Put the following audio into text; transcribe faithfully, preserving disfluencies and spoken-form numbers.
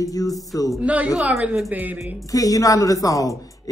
Used to. No, you already looked at it. Ken, you know I know the song.